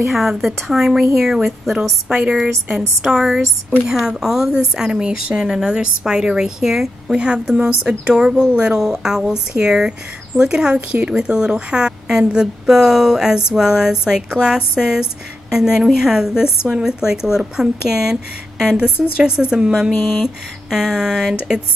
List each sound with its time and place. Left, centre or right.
0.0 s a woman's voice: centre
18.9 s speech: right
19.2 s a woman's voice: centre